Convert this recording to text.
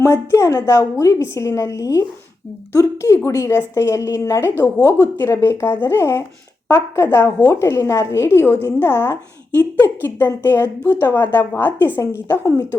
ಮಧ್ಯಾಹ್ನದ ಉರಿ ಬಿಸಿಲಿನಲ್ಲಿ ದುರ್ಗಿಗುಡಿ ರಸ್ತೆಯಲ್ಲಿ ನಡೆದು ಹೋಗುತ್ತಿರಬೇಕಾದರೆ ಪಕ್ಕದ ಹೋಟೆಲಿನ ರೇಡಿಯೋದಿಂದ ಇದ್ದಕ್ಕಿದ್ದಂತೆ ಅದ್ಭುತವಾದ ವಾದ್ಯ ಸಂಗೀತ ಹೊಮ್ಮಿತು.